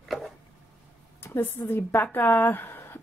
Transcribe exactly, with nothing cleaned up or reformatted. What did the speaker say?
This is the Becca.